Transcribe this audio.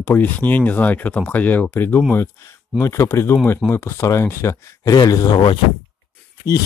По весне, не знаю, что там хозяева придумают, но что придумают, мы постараемся реализовать. И